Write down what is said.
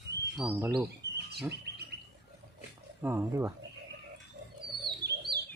ຮ້ອງບໍ່ລູກ? ຫຶ? ຮ້ອງຢູ່ບໍ່?